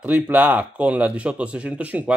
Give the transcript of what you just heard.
AAA con la 18650.